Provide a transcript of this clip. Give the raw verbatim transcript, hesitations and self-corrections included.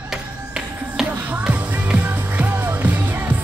'Cause you're hot and you're cold, you're yes.